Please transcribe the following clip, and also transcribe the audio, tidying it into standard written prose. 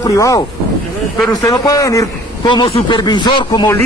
Privado. Pero usted no puede venir como supervisor, como líder.